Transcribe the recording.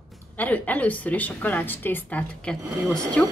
Először is a kalács tésztát ketté osztjuk.